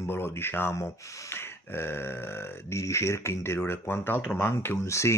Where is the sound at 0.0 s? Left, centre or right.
Left.